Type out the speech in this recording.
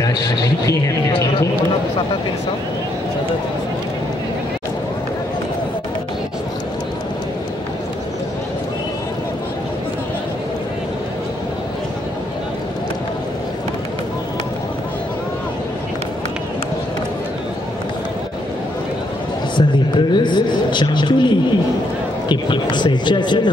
निराश नहीं किए हैं अपनी टीम को। 300। संदीप ब्रदर्स चांचुली के पक्ष से जर्सी।